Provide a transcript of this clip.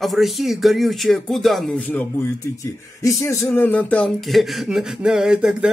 А в России горючее куда нужно будет идти? Естественно, на танки, и так далее.